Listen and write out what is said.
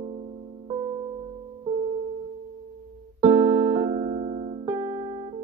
(no speech)